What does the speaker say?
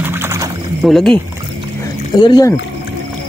Oh, lagi. Lagi yan.